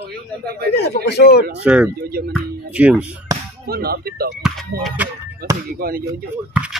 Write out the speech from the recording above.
Serve. James.